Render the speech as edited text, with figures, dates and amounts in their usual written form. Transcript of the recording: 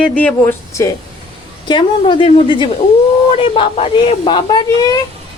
দিয়ে বসছে, কেমন রোদের মধ্যে যে, ওরে বাবা রে বাবা রে।